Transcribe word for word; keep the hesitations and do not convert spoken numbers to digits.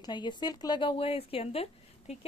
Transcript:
ये सिल्क लगा हुआ है इसके अंदर, ठीक है।